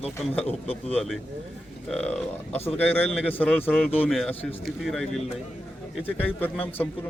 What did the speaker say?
लोकांना उपलब्ध झाले. असं काही राहिलं नाही का सरळ सरळ दोन आहे अशी स्थिती राहिलेली नाही. याचे काही परिणाम संपूर्ण.